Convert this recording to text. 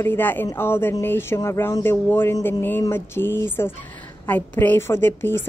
And other nations around the world in the name of Jesus. I pray for the peace.